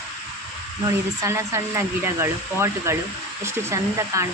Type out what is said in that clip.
ನೋಡಿ, ಇದು ಸಣ್ಣ ಸಣ್ಣ ಗಿಡಗಳು, ಪಾಟ್ಗಳು ಎಷ್ಟು ಚಂದ ಕಾಣ್ತದೆ.